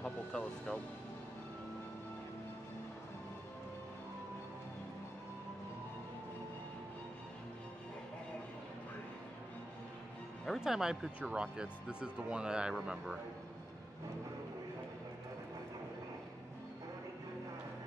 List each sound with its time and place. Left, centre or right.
0.0 s music: centre
10.4 s speech: centre